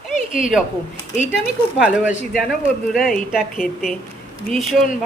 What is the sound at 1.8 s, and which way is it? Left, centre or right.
A woman's voice, centre.